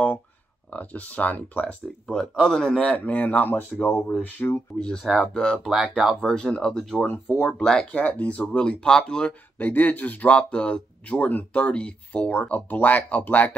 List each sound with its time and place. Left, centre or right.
0.7 s speech: left
2.0 s speech: centre
2.8 s speech: left
4.7 s speech: centre
5.7 s speech: centre
6.2 s speech: centre
8.0 s speech: left
8.5 s speech: centre
9.6 s speech: left
10.3 s speech: left